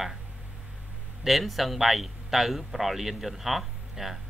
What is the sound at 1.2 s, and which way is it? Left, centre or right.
A man's voice, centre.